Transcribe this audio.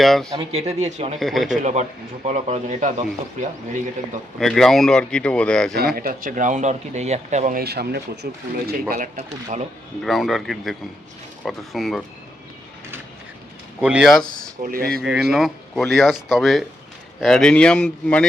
আমি কেটে দিয়েছি, অনেক ফুল ছিল, বাট ঝোপালো করার জন্য। এটা দত্তপ্রিয়া, ভেরিগেটেড দত্তপ্রিয়া। গ্রাউন্ড অর্কিডও বোধহয় আছে না? হ্যাঁ, এটা হচ্ছে গ্রাউন্ড অর্কিড, এই একটা, এবং এই সামনে প্রচুর ফুল হয়েছে। এই কালারটা খুব ভালো। গ্রাউন্ড অর্কিড দেখুন কত সুন্দর। কলিয়াস, বিভিন্ন কলিয়াস, তবে অ্যাডেনিয়াম মানে।